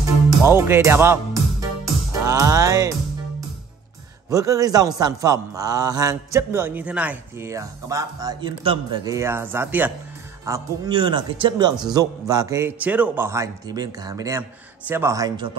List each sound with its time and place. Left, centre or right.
0.4 s a man's voice: centre
4.3 s a man's voice: centre